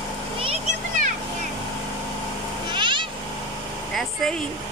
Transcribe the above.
ये क्यों बना रही है? ऐसे ही।